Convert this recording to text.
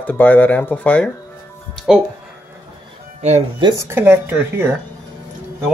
To buy that amplifier. Oh, and this connector here, the